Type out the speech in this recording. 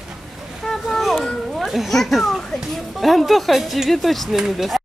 Я тоже хочу. Антоха, тебе точно не даст.